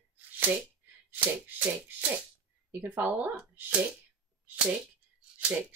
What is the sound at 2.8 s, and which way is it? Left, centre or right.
Speech, right.